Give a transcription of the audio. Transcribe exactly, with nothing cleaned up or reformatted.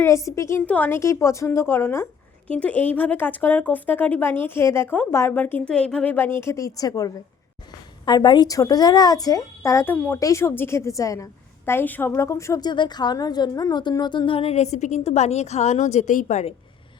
Recipe কিন্তু অনেকেই পছন্দ করো না, কিন্তু এইভাবে কাঁচকলার কোফতা কারি বানিয়ে খেয়ে দেখো, বারবার কিন্তু এইভাবেই বানিয়ে খেতে ইচ্ছা করবে। আর বাড়ির ছোটো যারা আছে তারা তো মোটেই সবজি খেতে চায় না, তাই সব রকম সবজি তাদের খাওয়ানোর জন্য নতুন নতুন ধরনের রেসিপি কিন্তু বানিয়ে খাওয়ানো যেতেই পারে।